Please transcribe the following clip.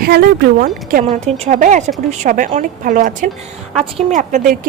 Hello everyone, কেমন আছেন সবাই? আশা করি সবাই অনেক ভালো আছেন। আজকে আমি আপনাদেরকে